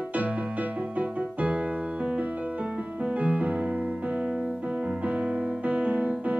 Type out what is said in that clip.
(no speech)